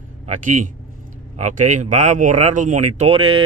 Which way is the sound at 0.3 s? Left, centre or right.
Right.